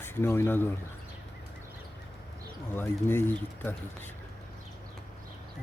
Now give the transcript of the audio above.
Yine oynadı orada. Vallahi yine iyi gitti arkadaş.